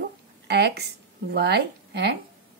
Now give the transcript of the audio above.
X, Y and